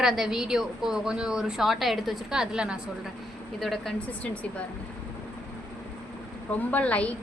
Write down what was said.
அந்த வீடியோ கொஞ்சம் ஒரு ஷார்ட்டாக எடுத்து வச்சுருக்கேன், அதில் நான் சொல்கிறேன். இதோட கன்சிஸ்டன்சி பாருங்கள், ரொம்ப லைட்.